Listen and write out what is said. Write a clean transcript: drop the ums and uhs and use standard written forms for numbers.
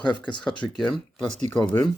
Pochewkę z haczykiem plastikowym.